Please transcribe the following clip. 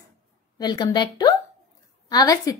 Welcome back to our.